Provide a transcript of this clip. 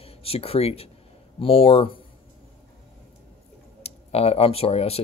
Secrete more, I'm sorry, I said